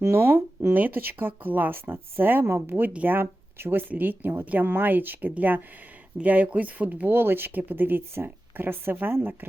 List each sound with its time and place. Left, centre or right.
0.0 s speech: right
0.7 s speech: right
3.2 s speech: right
7.1 s speech: right